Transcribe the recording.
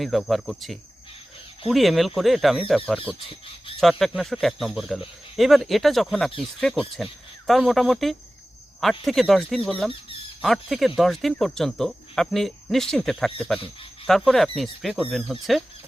ব্যবহার করছি, 20 ml করে এটা আমি ব্যবহার করছি। ছত্রাকনাশক 1 নম্বর গেল। এবার এটা যখন আপনি স্প্রে করছেন তার মোটামুটি 8 থেকে 10 দিন বললাম, 8 থেকে 10 দিন পর্যন্ত আপনি নিশ্চিন্তে থাকতে পারেন। তারপরে আপনি স্প্রে করবেন হচ্ছে।